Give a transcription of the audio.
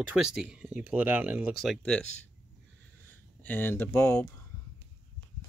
Twisty. You pull it out and it looks like this. And the bulb.